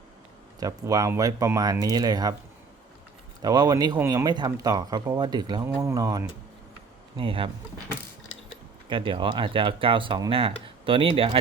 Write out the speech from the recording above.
จะวางไว้ประมาณนี้เลยครับ แต่ว่าวันนี้คงยังไม่ทำต่อครับ เพราะว่าดึกแล้วง่วงนอน นี่ครับ ก็เดี๋ยวอาจจะเอากาวสองหน้า ตัวนี้เดี๋ยวอาจ